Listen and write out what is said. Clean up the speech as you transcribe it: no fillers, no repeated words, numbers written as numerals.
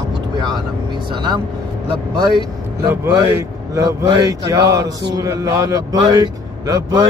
Qutb Alam Sanam. Labbaik, Labbaik, Labbaik Ya Rasul Allah, Labbaik, Labbaik.